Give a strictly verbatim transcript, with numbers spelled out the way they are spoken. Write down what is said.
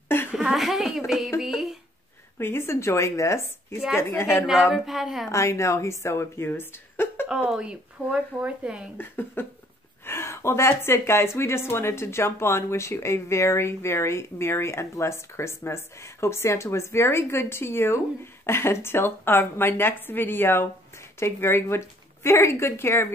Hi, baby. Well, he's enjoying this. He's getting a He acts like I never head rub. pet him. I know, he's so abused. Oh, you poor, poor thing. Well, that's it, guys. We just wanted to jump on, wish you a very, very merry and blessed Christmas. Hope Santa was very good to you. Mm-hmm. Until uh, my next video, take very good, very good care of